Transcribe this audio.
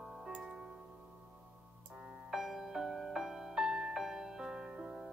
(no speech)